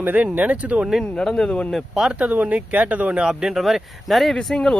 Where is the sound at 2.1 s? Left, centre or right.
Right.